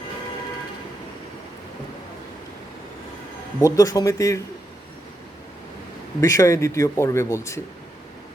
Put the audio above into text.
বৌদ্ধ সমিতির বিষয়ে দ্বিতীয় পর্বে বলছি।